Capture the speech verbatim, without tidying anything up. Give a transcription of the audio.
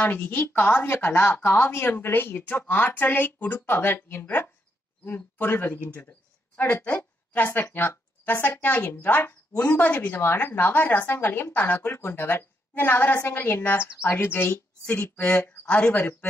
கலாநிதிகி காவிய கலா, காவியங்களை ஏற்றும் ஆற்றலை கொடுப்பவர் என்ற பொருள் வருகின்றது. அடுத்து ரசக்ஞா. ரசக்ஞா என்றால் ஒன்பது விதமான நவரசங்களையும் தனக்குள் கொண்டவர். இந்த நவரசங்கள் என்ன? அழுகை, சிரிப்பு, அருவருப்பு.